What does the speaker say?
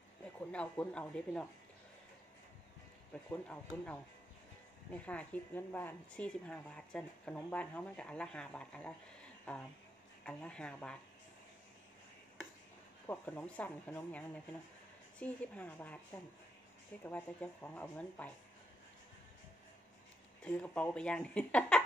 ไปขนเอา ขนเอาเด้พี่น้อง ไปขนเอา ขนเอา แม่ค้าคิดเงินว่า 45 บาทซั่น ขนมบ้านเฮามันก็อันละ 5 บาท อันละ 5 บาท พวกขนมชั้น ขนมหยังแหมพี่น้อง 45 บาทซั่น เพิ่นก็ว่าแต่เจ้าของเอาเงินไป ถือกระเป๋าไปอย่างนี้